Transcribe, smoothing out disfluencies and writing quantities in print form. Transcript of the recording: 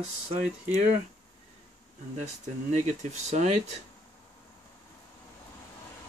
Side here, and that's the negative side.